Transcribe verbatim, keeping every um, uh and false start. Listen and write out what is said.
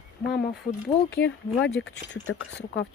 Мама в футболке, Владик чуть-чуть так с рукавчиком.